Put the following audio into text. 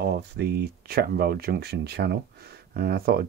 Of the Chathambout Junction channel. I thought I'd